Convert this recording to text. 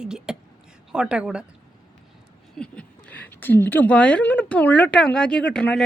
ഓട്ടെ കൂടെ ചിങ്കിട്ട് വയറിങ്ങനെ പൊള്ളിട്ട് അങ്ങാക്കി കിട്ടണല്ലോ.